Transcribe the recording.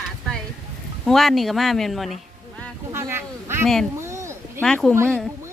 ไป เมื่อวานนี่ก็มาแม่นบ่นี่ มาคู่มือ แม่น มาคู่มือ